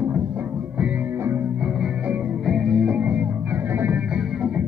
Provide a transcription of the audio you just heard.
(no speech)